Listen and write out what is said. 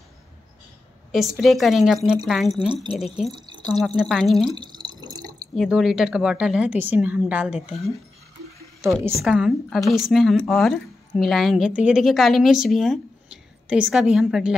Spray करेंगे अपने plant में। ये देखिए, तो हम अपने पानी में, ये 2 लीटर का बॉटल है तो इसी में हम डाल देते हैं। तो इसका हम अभी इसमें हम और मिलाएंगे। तो ये देखिए काली मिर्च भी है, तो इसका भी हम फर्टिलाइज़र।